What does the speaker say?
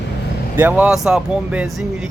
Devasa PON benzinlik.